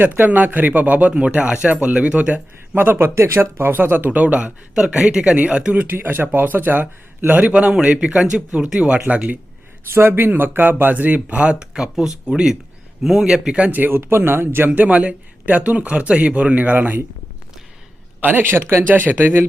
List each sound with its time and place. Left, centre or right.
0.0 s speech: right
5.9 s speech: right
9.9 s speech: right; by 13.7 s centre
13.7 s speech: right
13.9 s speech: right
14.7 s speech: right
18.2 s speech: right